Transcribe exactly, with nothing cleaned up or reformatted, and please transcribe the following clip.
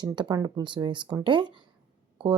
చింతపండు పులుసు వేసుకుంటే కూర.